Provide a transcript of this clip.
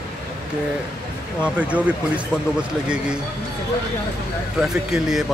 कि वहाँ पे जो भी पुलिस बंदोबस्त लगेगी ट्रैफिक के लिए।